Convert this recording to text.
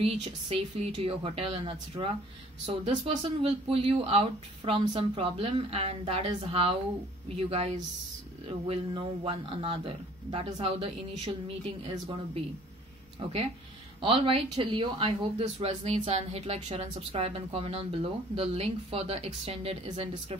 Reach safely to your hotel and etc. So this person will pull you out from some problem, and that is how you guys will know one another. That is how the initial meeting is going to be. Okay. All right, Leo, I hope this resonates, and hit like, share and subscribe and comment down below. The link for the extended is in description.